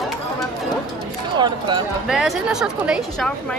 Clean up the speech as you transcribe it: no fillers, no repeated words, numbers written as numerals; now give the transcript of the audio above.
Veel harder praten. We zitten in een soort collegezaal voor mij.